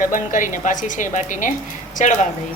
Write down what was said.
બંધ કરીને પાછી છે એ બાટીને ચડવા દઈએ.